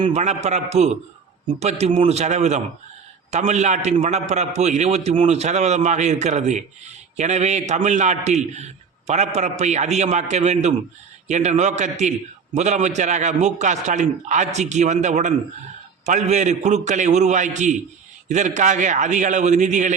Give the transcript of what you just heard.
வனப்பரப்பு 33%, தமிழ்நாட்டின் வனப்பரப்பு 23% இருக்கிறது. எனவே தமிழ்நாட்டில் வனப்பரப்பை அதிகமாக்க வேண்டும் என்ற நோக்கத்தில் முதலமைச்சராக மு.க. ஸ்டாலின் ஆட்சிக்கு வந்தவுடன் பல்வேறு குழுக்களை உருவாக்கி இதற்காக அதிக அளவு நிதிகளை.